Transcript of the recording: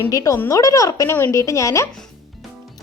വേണ്ടിയിട്ട് ഒന്നുകൂടെ ഒരു ഉറപ്പിന് വേണ്ടിയിട്ട് ഞാൻ